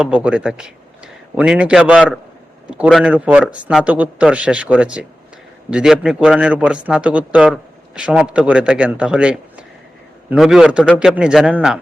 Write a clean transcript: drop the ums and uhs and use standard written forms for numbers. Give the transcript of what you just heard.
করে থাকে। উনি নাকি আবার কোরআনের উপর স্নাতকোত্তর শেষ করেছে। যদি আপনি কোরআনের উপর স্নাতকোত্তর সমাপ্ত করে থাকেন, তাহলে নবী অর্থটাও কি আপনি জানেন না?